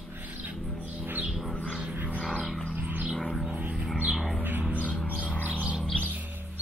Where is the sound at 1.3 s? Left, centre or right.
Centre.